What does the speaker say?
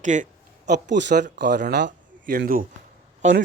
Appu sir ಕಾರಣ ಎಂದು.